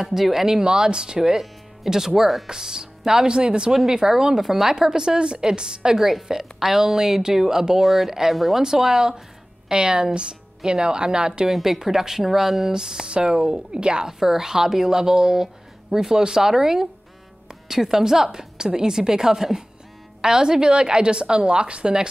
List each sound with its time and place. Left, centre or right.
0.0 s a woman's voice: centre
1.3 s music: centre
1.9 s a woman's voice: centre
6.2 s a woman's voice: centre
8.6 s a woman's voice: centre
11.5 s a woman's voice: centre; by 14.1 s right
14.2 s a woman's voice: centre